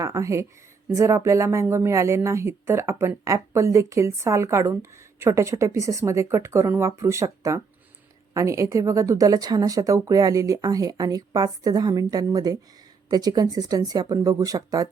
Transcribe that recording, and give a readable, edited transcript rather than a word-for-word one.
आहे. जर आपल्याला मँगो मिळाले नाहीत तर आपण ॲपल देखील साल काढून छोट्या छोट्या पीसेसमध्ये कट करून वापरू शकता. आणि येथे बघा, दुधाला छान अशी आता उकळी आलेली आहे आणि एक 5 ते 10 मिनिटांमध्ये त्याची कन्सिस्टन्सी आपण बघू शकता.